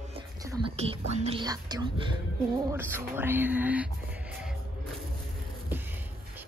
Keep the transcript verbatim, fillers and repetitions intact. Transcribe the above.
चलो मैं केक को अंदर ले आती हूँ और सो रहे हैं।